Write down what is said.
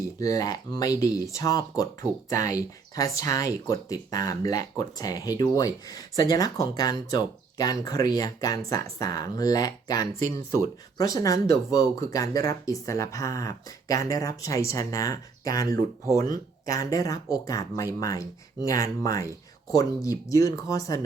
และไม่ดีชอบกดถูกใจ ถ้าใช่กดติดตามและกดแชร์ให้ด้วย สัญลักษณ์ของการจบ การเคลียร์ การสะสาง และการสิ้นสุด เพราะฉะนั้น The World คือการได้รับอิสรภาพ การได้รับชัยชนะ การหลุดพ้น การได้รับโอกาสใหม่ๆ งานใหม่ คนหยิบยื่นข้อเสนอ